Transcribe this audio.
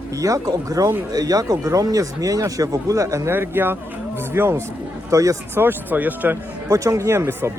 Jak ogromnie zmienia się w ogóle energia w związku. To jest coś, co jeszcze pociągniemy sobie.